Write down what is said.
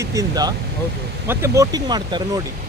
ರೀತಿಯಿಂದ. ಹೌದು. ಮತ್ತೆ ಬೋಟಿಂಗ್ ಮಾಡ್ತಾರೆ ನೋಡಿ.